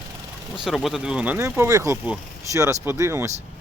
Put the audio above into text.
Ось робота двигуна. Ну і по вихлопу ще раз подивимось.